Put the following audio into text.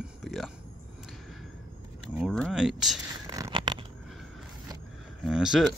But yeah. All right. That's it.